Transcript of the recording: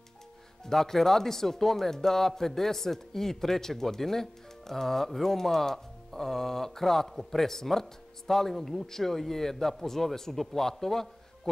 Dakle, radi se o tome da 53. godine, veoma kratko pre smrt, Stalin odlučio je da pozove Sudoplatova.